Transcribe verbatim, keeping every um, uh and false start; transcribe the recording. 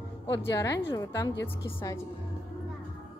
Вот где оранжевый, там детский садик.